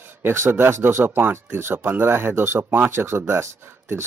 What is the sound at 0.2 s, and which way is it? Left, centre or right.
Speech, right.